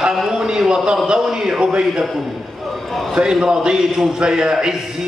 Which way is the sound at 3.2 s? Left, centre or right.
Right.